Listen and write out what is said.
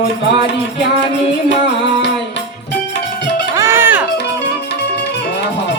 દ્વારિકાની my.